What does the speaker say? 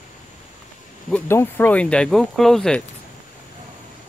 Go, don't throw in there. Go close it.